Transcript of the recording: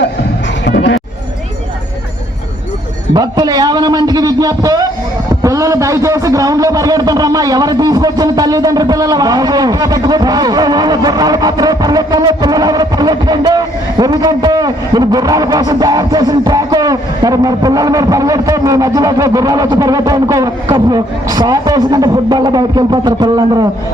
భక్తుల 50 మందికి విజ్ఞప్తి, పిల్లలు దయచేసి గ్రౌండ్ లో పరిగెడుతుంటారమ్మా. ఎవరు తీసుకొచ్చిన తల్లిదండ్రుల పిల్లలు గుర్రాలు మాత్రమే పరిగెట్టాలి, పిల్లలు ఎవరు పరిగెట్టకండి. ఎందుకంటే ఇది గుర్రాల కోసం తయారు చేసిన ట్రాక్. మరి పిల్లలు మీరు పరిగెడితే మీ మధ్యలో గుర్రాలు వచ్చి పరిగెట్టారనుకో, ఒక్క షాట్ వేసిందంటే ఫుట్బాల్ లో బయటకు వెళ్ళిపోతారు పిల్లలందరూ.